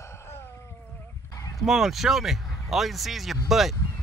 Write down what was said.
Come on, show me. All you can see is your butt.